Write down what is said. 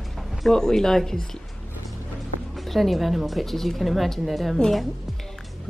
What we like is plenty of animal pictures. You can imagine that.